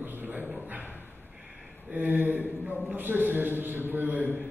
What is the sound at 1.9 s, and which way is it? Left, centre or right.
A man's voice, right.